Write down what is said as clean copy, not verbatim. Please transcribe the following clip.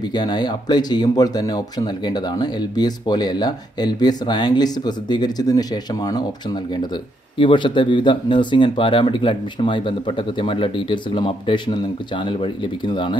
ലഭിക്കാനായി അപ്ലൈ ചെയ്യുമ്പോൾ തന്നെ ഓപ്ഷൻ നൽകേണ്ടതാണ്. LBS പോലെയല്ല, LBS rank list പ്രസിദ്ധീകരിച്ചതിന് ശേഷമാണ് ഓപ്ഷൻ നൽകേണ്ടത്. ഈ വർഷത്തെ വിവിധ nursing and paramedical അഡ്മിഷനുമായി ബന്ധപ്പെട്ട കൃത്യമായിട്ടുള്ള ഡീറ്റെയിൽസുകളും അപ്ഡേഷനും നിങ്ങൾക്ക് ചാനൽ വഴി ലഭിക്കുന്നതാണ്.